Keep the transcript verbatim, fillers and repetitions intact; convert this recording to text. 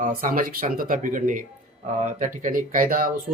सामाजिक शांतता बिघडणे, अ, त्या ठिकाणी कायदा व.